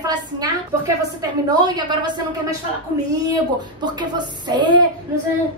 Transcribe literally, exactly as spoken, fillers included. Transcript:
Fala assim, ah, porque você terminou e agora você não quer mais falar comigo, porque você... Não sei.